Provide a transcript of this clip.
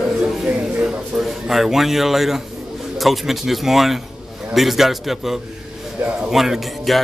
All right, 1 year later, Coach mentioned this morning, leaders got to step up. One of the guys.